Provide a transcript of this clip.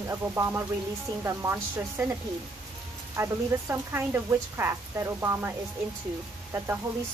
Of Obama releasing the monster centipede. I believe it's some kind of witchcraft that Obama is into, that the Holy